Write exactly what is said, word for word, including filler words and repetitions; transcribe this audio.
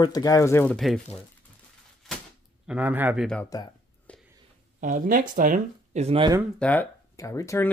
The guy was able to pay for it, and I'm happy about that. Uh, the next item is an item that got returned.